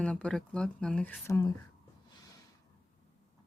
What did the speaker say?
На переклад на них самих.